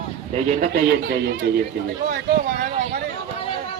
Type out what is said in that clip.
ใจเย็นครับใจเย็นใจเย็นใจเย็นใจเย็น โก้โก้มาออกมาดิ.